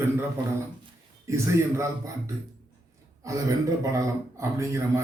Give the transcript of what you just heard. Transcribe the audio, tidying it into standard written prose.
வென்ற படலம். இசை என்றால் பாட்டு, அதை வென்ற படலம் அப்படிங்கிற மாதிரி.